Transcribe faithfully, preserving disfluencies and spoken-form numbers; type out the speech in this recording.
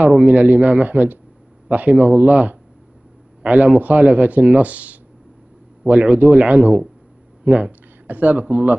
من الإمام أحمد رحمه الله على مخالفة النص والعدول عنه. نعم. أثابكم الله.